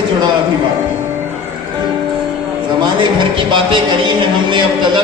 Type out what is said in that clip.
जुड़ा अभी बाकी है। जमाने भर की बातें करी हैं हमने अब तलक।